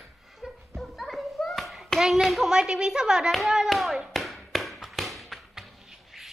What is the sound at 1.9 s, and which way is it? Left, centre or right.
Hands, centre.